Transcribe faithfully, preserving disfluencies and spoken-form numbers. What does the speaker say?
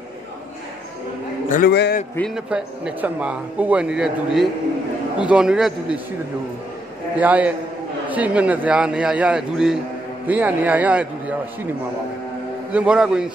ဒါလိုပဲဘေးနှစ်ဖက်နှစ်ချက်မှာကိုးကွယ်နေတဲ့သူတွေပူဇော်နေတဲ့သူတွေရှိသလိုဘုရားရဲ့ရှေ့မျက်နှာစာနေရာရတဲ့သူတွေဘေးကနေရာရတဲ့သူတွေကတော့ရှိနေမှာပါပဲ။ဦးဇင်းဘောရကိုရင်။